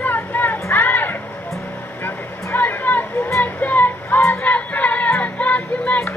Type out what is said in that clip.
Undocumented!